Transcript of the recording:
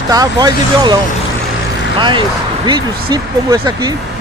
Tá, voz e violão. Mas vídeos simples como esse aqui.